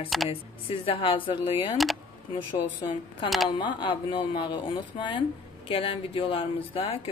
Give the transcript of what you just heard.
Siz də hazırlayın, nuş olsun. Kanalıma abunə olmağı unutmayın. Gələn videolarımızda.